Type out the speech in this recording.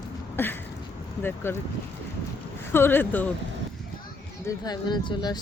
দেখ করে ওরে দৌড়। দুই ভাই বোনে চলে।